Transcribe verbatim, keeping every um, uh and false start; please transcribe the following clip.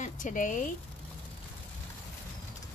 Today.